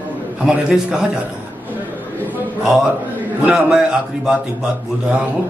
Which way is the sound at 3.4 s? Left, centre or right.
Centre.